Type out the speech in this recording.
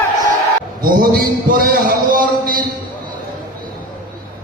বহুদিন পরে হালুয়া রুটির।